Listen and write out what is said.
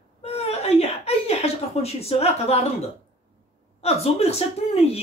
Ay ḥaja qa rxu neccin aqa d Remḍan. Ad tẓummed ixeṣṣ-it nniya.